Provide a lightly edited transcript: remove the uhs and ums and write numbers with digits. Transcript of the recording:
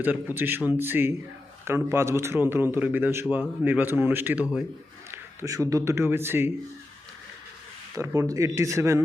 2025 সন C, কারণ 5 বছর অন্তর অন্তরে বিধানসভা নির্বাচন অনুষ্ঠিত হয়। তো শুদ্ধ উত্তরটি হবে সি। তারপর 87।